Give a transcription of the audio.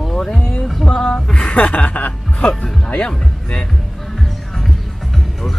これは悩むね。ね。